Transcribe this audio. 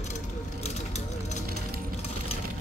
(no speech)